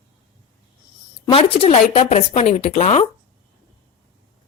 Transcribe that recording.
மடிச்சுட்டு லைட்டா ப்ரெஸ் பண்ணி விட்டுக்கலாம்.